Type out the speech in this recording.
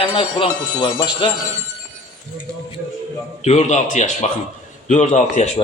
Bayanlar Kur'an kursu var. Başka? 4-6 yaş bakın. 4-6 yaş var.